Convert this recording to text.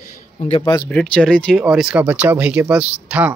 उनके पास ब्रीड चल रही थी और इसका बच्चा भाई के पास था।